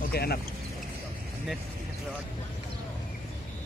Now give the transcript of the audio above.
Okay, enough. Next.